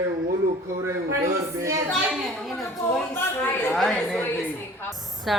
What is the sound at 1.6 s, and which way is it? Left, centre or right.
Speech, right.